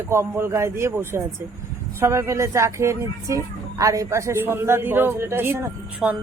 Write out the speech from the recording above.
কম্বল গায়ে দিয়ে বসে আছে। সবাই মিলে চা খেয়ে নিচ্ছি। আর এই পাশে সন্ধ্যা দিল জিৎ। সন্ধ্যা।